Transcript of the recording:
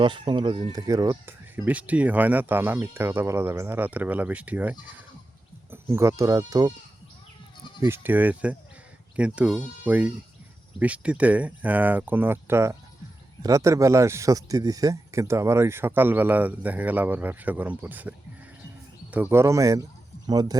10-15 দিন থেকে রোদ, বৃষ্টি হয় না তা না, মিথ্যা কথা বলা যাবে না। রাতের বেলা বৃষ্টি হয়, গত রাতও বৃষ্টি হয়েছে, কিন্তু ওই বৃষ্টিতে কোনো একটা রাতের বেলা স্বস্তি দিছে, কিন্তু আবার ওই সকালবেলা দেখা গেল আবার ব্যবসা গরম পড়ছে। তো গরমের মধ্যে।